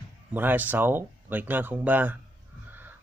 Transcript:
126-03.